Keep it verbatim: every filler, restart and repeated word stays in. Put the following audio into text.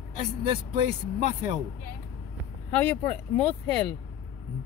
Isn't this place Muthill? Yeah. How you pro Moth Hill.